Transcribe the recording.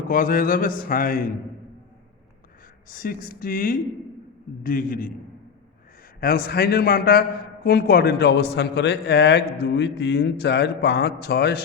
Cause হয়ে যাবে sign 60 degree. এখন সাইনের মানটা কোন কোয়াড্রেন্টে অবস্থান করে? 1, 2, 3, 4, 5, 6।